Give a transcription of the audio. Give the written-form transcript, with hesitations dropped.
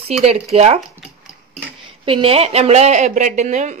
ചെയ്തെടുക്കുക. പിന്നെ നമ്മൾ ബ്രെഡിൽ നിന്ന്